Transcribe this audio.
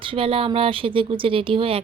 রাত্রিবেলা আমরা সেজে গুজে রেডি হয়ে।